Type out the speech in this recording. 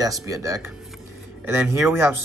Despia deck. And then here we have